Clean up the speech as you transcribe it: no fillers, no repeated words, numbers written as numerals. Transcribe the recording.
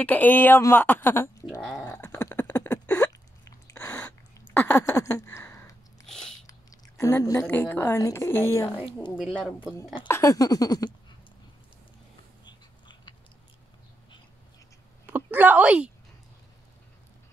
Kay iya ma. Anad na kay ko ani kay iya. Ay, bilar punta. Putla oy.